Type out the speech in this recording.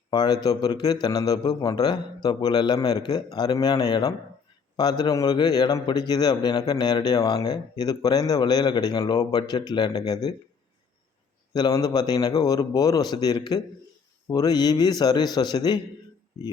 வாழைத்தோப்பு இருக்குது, தென்னந்தோப்பு போன்ற தோப்புகள் எல்லாமே இருக்குது. அருமையான இடம். பார்த்துட்டு உங்களுக்கு இடம் பிடிக்குது அப்படின்னாக்கா நேரடியாக வாங்க. இது குறைந்த விலையில் கிடைக்கும். லோ பட்ஜெட் லேண்டுங்க இது. இதில் வந்து பார்த்திங்கனாக்கா ஒரு போர் வசதி இருக்குது, ஒரு இபி சர்வீஸ் வசதி.